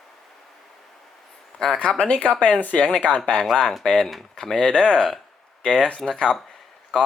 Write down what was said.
ครับและนี่ก็เป็นเสียงในการแปลงร่างเป็นคาเมนไรเดอร์เกสนะครับ ก็